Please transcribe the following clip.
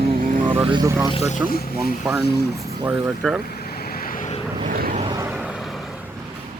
Ready to construction, 1.5 acre.